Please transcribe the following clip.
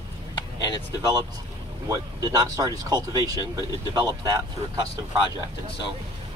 And it's developed what did not start as cultivation, but it developed that through a custom project. And so